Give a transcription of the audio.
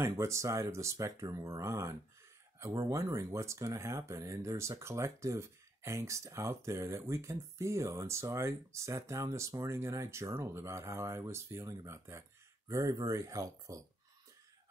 What side of the spectrum we're on, we're wondering what's going to happen. And there's a collective angst out there that we can feel. And so I sat down this morning and I journaled about how I was feeling about that. Very, very helpful.